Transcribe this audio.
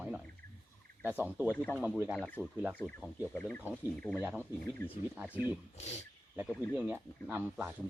อยหน่อย แต่2ตัวที่ต้องมาบริการหลักสูตรคือหลักสูตรของเกี่ยวกับเรื่องท้องถิ่นภูมิปัญญาท้องถิ่นวิถีชีวิตอาชีพ และก็พื้นที่ตรงเนี้ยนำปราชญ์ชุม